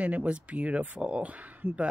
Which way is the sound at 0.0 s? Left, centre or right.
Right.